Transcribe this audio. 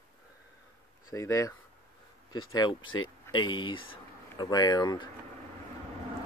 See there? Just helps it ease around.